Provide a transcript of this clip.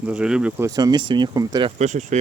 Дуже люблю, коли в цьому місці мені в коментарях пишуть, що є.